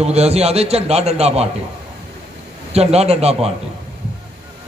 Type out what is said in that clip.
असीं आखदे झंडा डंडा पार्टी, झंडा डंडा पार्टी।